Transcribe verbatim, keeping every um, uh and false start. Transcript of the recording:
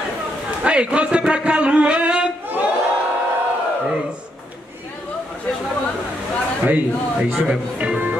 Aí, encosta pra cá, Luan. É isso. Aí, é isso mesmo.